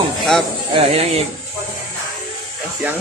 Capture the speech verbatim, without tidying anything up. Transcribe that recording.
ครับ เออเฮ็ดหยังอีก เสียง